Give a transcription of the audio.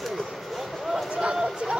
こっち側、こっち側。